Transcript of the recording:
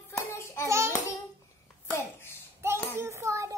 Finish and reading finish. Thank you for the